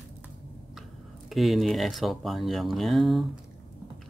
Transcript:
Oke, ini axle panjangnya.